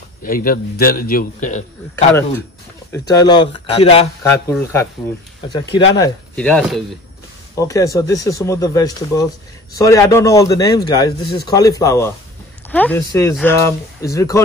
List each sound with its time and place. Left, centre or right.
0.2 s a man's voice: left
2.9 s speech: centre
4.2 s speech: centre
6.3 s speech: centre